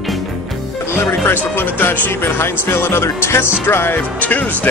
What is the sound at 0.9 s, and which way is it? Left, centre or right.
Speech, left.